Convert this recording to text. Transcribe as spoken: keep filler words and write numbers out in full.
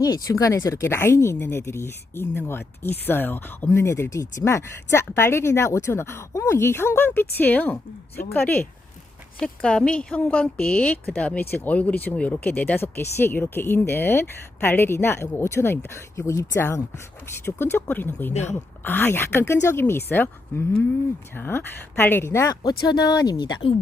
중간에서 이렇게 라인이 있는 애들이 있, 있는 것 같, 있어요. 없는 애들도 있지만. 자, 발레리나 오천 원. 어머, 얘 형광빛이에요. 색깔이. 색감이 형광빛, 그 다음에 지금 얼굴이 지금 이렇게 네다섯 개씩 이렇게 있는 발레리나, 이거 오천 원입니다. 이거 입장 혹시 좀 끈적거리는 거 있나? 네. 한번. 아, 약간 끈적임이 있어요? 음, 자, 발레리나 오천 원입니다. 이거.